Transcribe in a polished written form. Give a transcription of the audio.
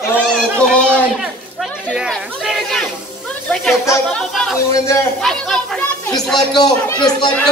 Oh, come on. Yeah. Get that glue in there. Just let go. Just let go.